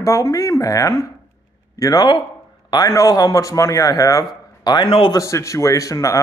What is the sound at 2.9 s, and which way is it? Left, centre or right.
A man's voice, left.